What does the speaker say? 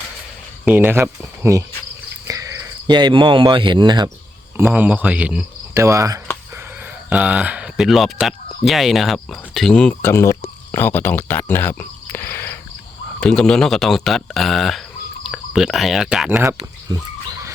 นี่นะครับ นี่ ใยมองบ่เห็นนะครับ มองบ่ค่อยเห็น แต่ว่า เป็นรอบตัดใยนะครับ ถึงกำหนดเราก็ต้องตัดนะครับ ถึงกำหนดเราก็ต้องตัด เปิดให้อากาศนะครับ